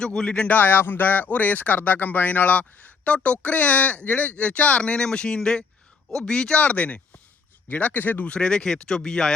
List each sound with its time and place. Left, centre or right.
0.0 s speech: centre
0.4 s speech: left; by 6.6 s centre
6.6 s speech: left
8.3 s speech: centre